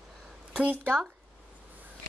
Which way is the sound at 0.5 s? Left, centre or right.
Right.